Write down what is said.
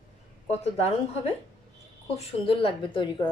কত দারুণ হবে, খুব সুন্দর লাগবে তৈরি করা।